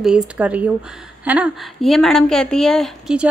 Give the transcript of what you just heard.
Waste कर रही हो, है ना। ये मैडम कहती है कि